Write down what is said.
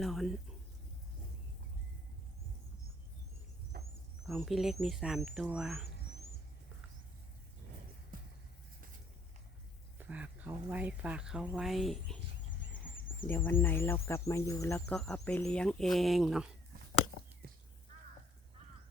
ร้อน ของพี่เล็กมีสามตัว ฝากเขาไว้ ฝากเขาไว้ เดี๋ยววันไหนเรากลับมาอยู่แล้วก็เอาไปเลี้ยงเองเนาะ